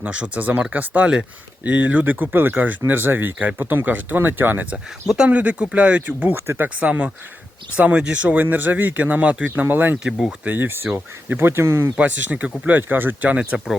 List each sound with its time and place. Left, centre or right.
0.0 s speech: right
5.0 s speech: centre
5.3 s speech: right
6.3 s speech: right
6.7 s speech: right
10.0 s speech: centre
10.4 s speech: right
11.9 s speech: right